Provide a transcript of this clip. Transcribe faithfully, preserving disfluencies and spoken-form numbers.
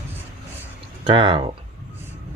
เก้า